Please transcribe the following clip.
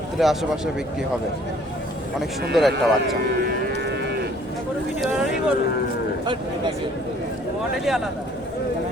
আশেপাশে বিক্রি হবে। অনেক সুন্দর একটা বাচ্চা। মডেলই আলাদা।